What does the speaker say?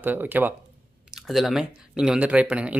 ஓகேவா? அது எல்லாமே நீங்கள் வந்து ட்ரை பண்ணுங்கள்.